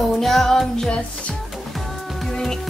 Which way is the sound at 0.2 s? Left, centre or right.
Centre.